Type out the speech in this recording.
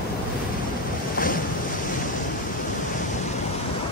(no speech)